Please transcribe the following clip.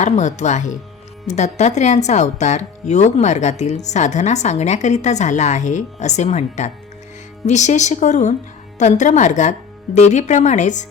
महत्त्व आहे. दत्तात्रेयांचा अवतार योग मार्गातील साधना सांगण्याकरिता झाला आहे असे म्हणतात. विशेष करून तंत्रमार्गात देवीप्रमाणेच.